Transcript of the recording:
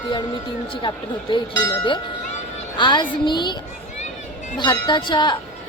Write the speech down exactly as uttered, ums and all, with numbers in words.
आणि मी टीमची कॅप्टन होते इटलीमध्ये. आज मी भारताच्या.